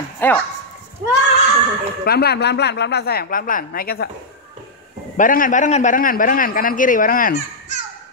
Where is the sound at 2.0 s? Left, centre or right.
Left.